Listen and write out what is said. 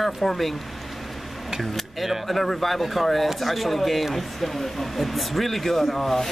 Terraforming and a revival card. It's actually game. It's really good.